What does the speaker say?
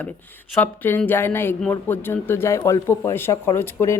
সব ট্রেন যায় না, এগমোর পর্যন্ত যায়। অল্প পয়সা খরচ করে।